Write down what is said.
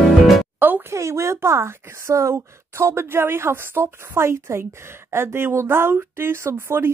Okay, we're back. So, Tom and Jerry have stopped fighting, and they will now do some funny